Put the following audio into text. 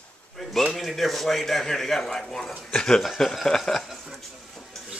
People so many different ways down here, they got like one of them.